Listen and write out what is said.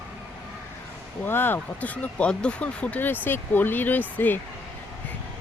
Wow, কত সুন্দর পদ্ম ফুল ফুটে রয়েছে, কলি রয়েছে।